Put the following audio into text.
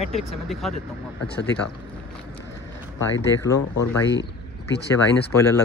Matrix है, मैं दिखा देता हूँ आपको। अच्छा दिखा भाई, देख लो। और भाई पीछे भाई ने स्पॉइलर।